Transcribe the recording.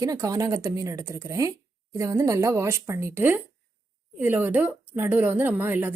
நான் கானாங்கத்தை மீன் எடுத்துருக்கிறேன். இதை வந்து நல்லா வாஷ் பண்ணிவிட்டு இதில் ஒரு நடுவில் வந்து நம்ம எல்லா.